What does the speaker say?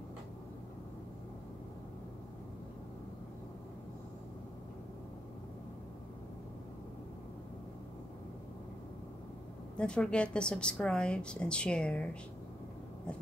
Don't forget to subscribe and share. At